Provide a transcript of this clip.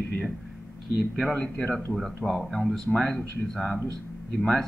Que pela literatura atual é um dos mais utilizados e mais